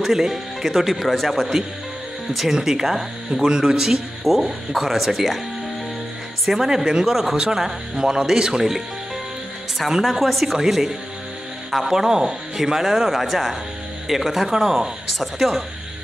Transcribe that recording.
ଥିଲେ କେତୋଟି ପ୍ରଜାପତି, ଝିଣ୍ଟିକା, ଗୁଣ୍ଡୁଚି ଓ ଘରଚଟିଆ। ସେମାନେ ବେଙ୍ଗର ଘୋଷଣା ମନ ଦେଇ ଶୁଣିଲେ। ସାମ୍ନାକୁ ଆସି କହିଲେ, ଆପଣ ହିମାଳୟର ରାଜା, ଏକଥା କ'ଣ ସତ୍ୟ?